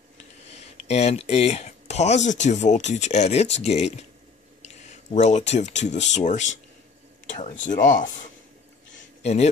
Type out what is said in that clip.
And a positive voltage at its gate relative to the source turns it off. And it